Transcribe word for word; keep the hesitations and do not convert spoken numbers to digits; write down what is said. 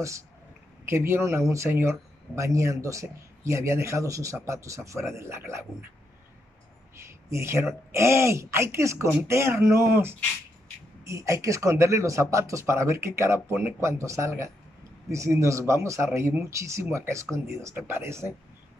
Que vieron a un señor bañándose y había dejado sus zapatos afuera de la laguna. Y dijeron, ¡ey! ¡Hay que escondernos! Y hay que esconderle los zapatos para ver qué cara pone cuando salga. Dice, nos vamos a reír muchísimo acá escondidos, ¿te parece?